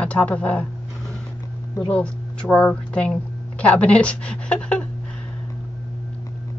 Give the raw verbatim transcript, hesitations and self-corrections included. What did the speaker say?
On top of a little drawer thing, cabinet.